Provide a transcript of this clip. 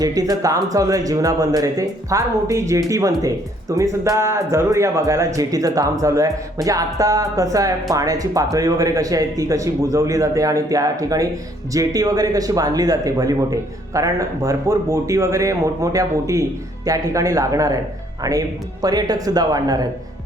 जेटीचं काम चालू आहे जीवना बंदर येथे. फार मोठी जेटी बनते. तुम्ही सुद्धा जरूर या बघायला. जेटीचं काम चालू आहे. म्हणजे आत्ता कसं आहे, पाण्याची पातळी वगैरे कशी आहे, ती कशी बुजवली जाते आणि त्या ठिकाणी जेटी वगैरे कशी बांधली जाते भली मोठे, कारण भरपूर बोटी वगैरे, मोठमोठ्या बोटी त्या ठिकाणी लागणार आहेत आणि पर्यटकसुद्धा वाढणार आहेत.